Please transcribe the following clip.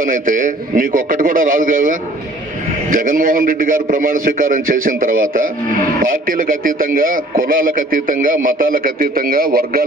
అయితే మీకు ఒక్కటి కూడా రాదు కదా. జగన్మోహన్ రెడ్డి గారు ప్రమాణ స్వీకారం చేసిన తర్వాత పార్టీలకు అతీతంగా, కులాలకు అతీతంగా, మతాలకు అతీతంగా, వర్గాలకు.